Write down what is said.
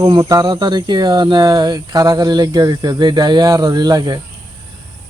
তাড়াতাড়ি কি মানে কারাকারি লেগে দিছে, যেটা আর লাগে।